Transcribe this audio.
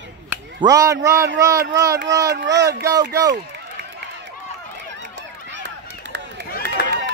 Run, run, run, run, run, run, go, go.